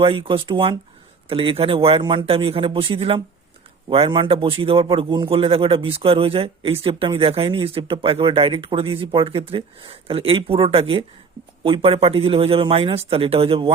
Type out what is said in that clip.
Y equals to 1। তাহলে এখানে ওয়াইয়ের মানটা আমি এখানে বসিয়ে দিলাম। ওয়াইয়ের মানটা বসিয়ে দেওয়ার পর গুণ করলে দেখো এটা বি স্কোয়ার হয়ে যায়। এই স্টেপটা আমি দেখাইনি, এই স্টেপটা একেবারে ডাইরেক্ট করে দিয়েছি পরের ক্ষেত্রে। তাহলে এই পুরোটাকে ওই পারে পাঠিয়ে দিলে হয়ে যাবে মাইনাস, তাহলে এটা হয়ে যাবে।